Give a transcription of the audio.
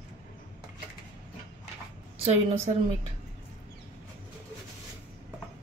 चवीनुसार मीठ.